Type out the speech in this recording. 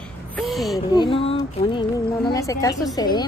Serena, pone, no me hace caso, Serena.